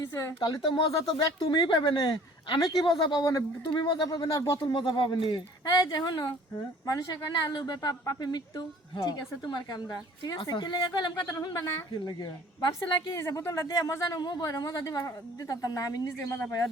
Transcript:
তাহলে তো মজা তো ব্যাগ তুমিই পাবে না, আমি কি মজা পাবো না? তুমি মজা পাবে না আর বোতল মজা পাবে না। এই যে শোনো, হ্যাঁ? মানুষের কানে আলু বে পাপে মৃত্যু। ঠিক আছে, তোমার কামটা ঠিক আছে। কি লেগে কইলাম কথাটা শুনবা না? কি লাগে? ভাবছিলা কি যে বোতলটা দিয়ে মজা নো মু বইরা মজা দিবা দিতাম না, আমি নিজে মজা পাই।